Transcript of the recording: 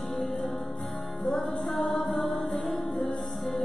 Though the trouble lingers still.